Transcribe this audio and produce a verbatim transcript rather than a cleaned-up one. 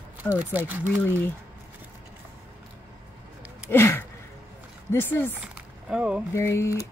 Oh, it's like really... This is Oh. very.